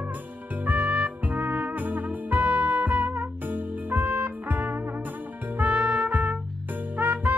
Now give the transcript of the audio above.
(no speech)